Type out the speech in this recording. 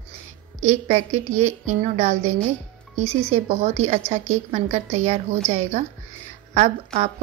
एक पैकेट ये इनो डाल देंगे। इसी से बहुत ही अच्छा केक बनकर तैयार हो जाएगा। अब आपको।